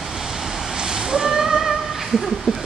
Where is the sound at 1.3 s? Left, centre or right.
Centre.